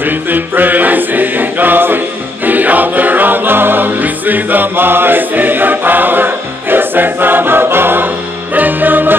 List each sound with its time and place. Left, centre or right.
0.3 s music: right